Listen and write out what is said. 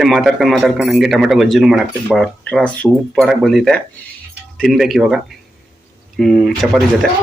ಮಾತಾಡ್ಕೊಂಡು ಮಾತಾಡ್ಕೊಂಡು ಹಂಗೆ ಟೊಮೆಟೊ ಗೊಜ್ಜುನು ಮಾಡಾಕ್ತೀವಿ. ಭಟ್ರ ಸೂಪರಾಗಿ ಬಂದಿದೆ. ತಿನ್ಬೇಕು ಇವಾಗ ಚಪಾತಿ ಜೊತೆ.